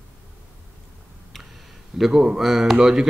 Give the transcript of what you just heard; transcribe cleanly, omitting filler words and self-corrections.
देखो लॉजिकल।